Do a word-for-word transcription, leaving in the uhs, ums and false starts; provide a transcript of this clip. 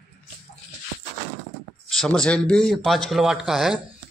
Submersible भी पाँच kilo watt का है।